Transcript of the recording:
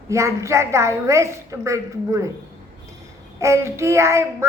यांच्या डायव्हेस्टमेंटमुळे LTI.